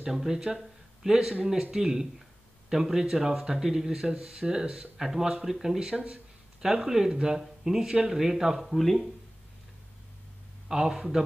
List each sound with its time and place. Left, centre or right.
0.0 s speech: centre
5.9 s speech: right
6.6 s speech: centre
8.7 s speech: centre
10.7 s speech: centre